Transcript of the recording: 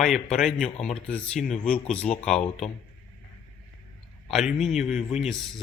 Має передню амортизаційну вилку з локаутом, алюмінієвий виніс з